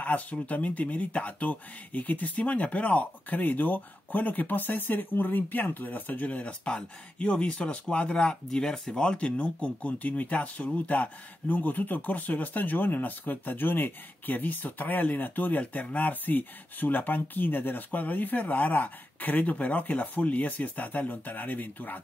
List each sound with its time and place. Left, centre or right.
0.0 s speech: left; by 9.0 s centre
9.0 s speech: left